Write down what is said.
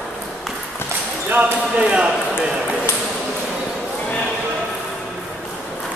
Ya bitte ya, bitte ya.